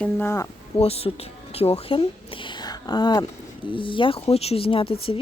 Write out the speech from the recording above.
На посуд Кьохен. Я хочу зняти це.